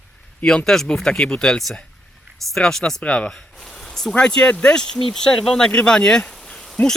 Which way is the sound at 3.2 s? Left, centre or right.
Centre.